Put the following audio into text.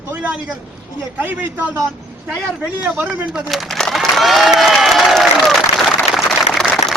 தொழிலாளிகள் இங்கே கை வைத்தால் தான் டயர் வெளியே வரும் என்பது.